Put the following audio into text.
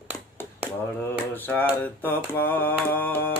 বড় স্বার্থপর।